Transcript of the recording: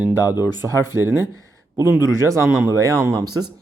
Daha doğrusu harflerini bulunduracağız. Anlamlı veya anlamsız.